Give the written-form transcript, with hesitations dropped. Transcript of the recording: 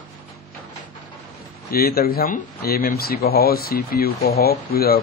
यही तरीके से हम eMMC को हो, CPU को हो,